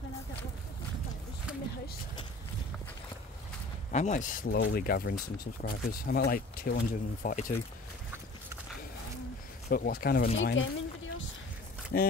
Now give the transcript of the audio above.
Then I'll get lots of subscribers from my house. I'm like slowly gathering some subscribers. I'm at like 242. But what's kind of annoying? Gaming videos?